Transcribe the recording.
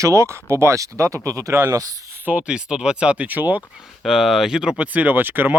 Чулок, побачите, да? Тобто тут реально 100-й, 120-й чулок, гідропідсилювач керма.